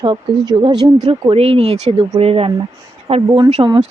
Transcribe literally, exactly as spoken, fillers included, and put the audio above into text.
সব কিছু জোগাড় যন্ত্র করেই নিয়েছে দুপুরের রান্না। আর বোন সমস্ত।